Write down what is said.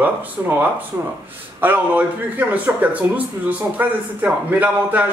Là, plus selon A, plus selon A. Alors on aurait pu écrire bien sûr 412 plus 213, etc. Mais l'avantage